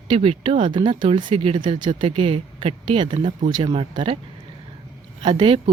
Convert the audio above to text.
ಕಟ್ಟಿಬಿಟ್ಟು ಅದನ್ನು ತುಳಸಿ ಗಿಡದ ಜೊತೆಗೆ ಕಟ್ಟಿ ಅದನ್ನು ಪೂಜೆ ಮಾಡ್ತಾರೆ. ಅದೇ.